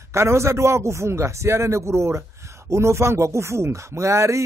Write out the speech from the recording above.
Kana usati wakufunga, siyana nekuroora. Unofanirwa kufunga. Mwari.